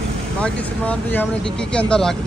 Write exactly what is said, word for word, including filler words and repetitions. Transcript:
बाकी सामान भी हमने डिक्की के अंदर रख।